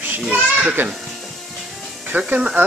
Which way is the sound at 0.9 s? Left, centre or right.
Centre.